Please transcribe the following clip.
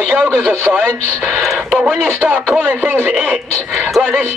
Yoga's a science. But when you start calling things it, like this.